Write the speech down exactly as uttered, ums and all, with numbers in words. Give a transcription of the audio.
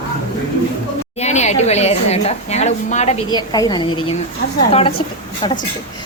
ബിരിയാണി അടിപൊളിയായിരുന്നു കേട്ടോ. ഞങ്ങളുടെ ഉമ്മാടെ ബിരിയാണി കൈ നനഞ്ഞിരിക്കുന്നു. തുടച്ചിട്ട് തുടച്ചിട്ട്.